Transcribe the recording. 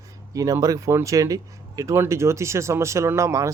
ఈ నెంబర్కి ఫోన్ చేయండి. ఎటువంటి జ్యోతిష్య సమస్యలున్నా, మానసిక.